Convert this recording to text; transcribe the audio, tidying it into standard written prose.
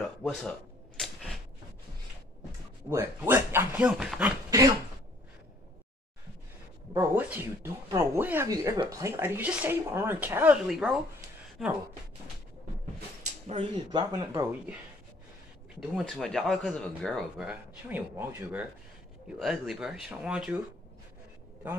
What's up? What? What? I'm him. I'm him. Bro, what are you doing? Bro, when have you ever played like that? You just say you want to run casually, bro. Bro. Bro, you just dropping it, bro. You doing too much. All because of a girl, bro. She don't even want you, bro. You ugly, bro. She don't want you. Don't.